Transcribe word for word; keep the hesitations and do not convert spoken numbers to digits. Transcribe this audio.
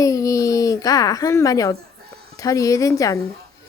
한 말이 어, 잘 이해된지 안.